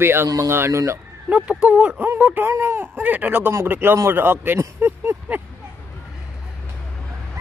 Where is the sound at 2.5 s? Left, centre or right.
Right.